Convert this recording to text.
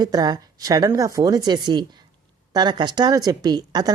మిత్ర సడన్గా ఫోను చేసి తన కష్టాలు చెప్పి అతని.